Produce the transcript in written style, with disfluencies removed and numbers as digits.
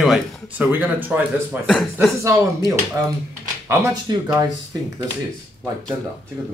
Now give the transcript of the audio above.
Anyway, so we're gonna try this, my friends. This is our meal. How much do you guys think this is? Like 真的，这个。